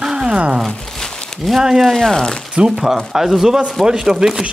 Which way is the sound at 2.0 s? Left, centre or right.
Centre.